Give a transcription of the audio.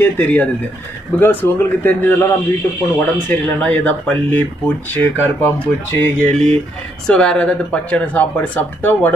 தெரியாது. Because உங்களுக்கு தெரிஞ்சதெல்லாம் நம்ம வீட்டுக்கு போகணும், உடம்பு சரியில்லைன்னா ஏதாவது பல்லி, பூச்சி, கருப்பாம்பூச்சி, எலி, ஸோ வேறு ஏதாவது பச்சையான சாப்பாடு சாப்பிட்டு தான்.